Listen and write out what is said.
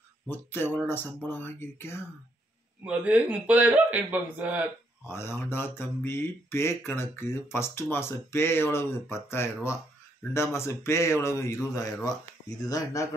மொத்தம் எவ்வளோடா சம்பளம் வாங்கியிருக்கேன்? அதே 30,000 ரூபா வாங்கியிருப்பாங்க சார். அதான்டா தம்பி பே கணக்கு. ஃபர்ஸ்ட் மாதம் பே எவ்வளவு? 10,000 ரூபா. ரெண்டாம் மாதம் பே எவ்வளவு? 20,000 ரூபா. இதுதான் என்ன.